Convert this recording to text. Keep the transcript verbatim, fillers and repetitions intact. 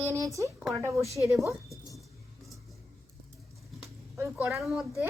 নিয়ে নিয়েছি, কড়াটা বসিয়ে দেব। ওই কড়ার মধ্যে।